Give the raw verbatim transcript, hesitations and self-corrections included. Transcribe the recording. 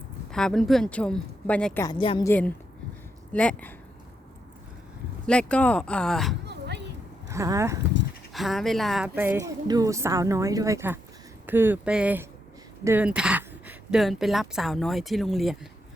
พาเพื่อนๆชมบรรยากาศยามเย็น และ และก็อ่าหาหาเวลาไปดูสาวน้อยด้วยค่ะ คือไปเดินทางเดินไปรับสาวน้อยที่โรงเรียน